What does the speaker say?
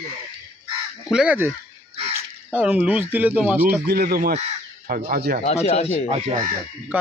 খুলে গেছে? হ্যাঁ, ওরকম লুজ দিলে তো মাছ লুজ দিলে তো মাছ থাকবে। আছে। আছে, আছে। আছে আছে।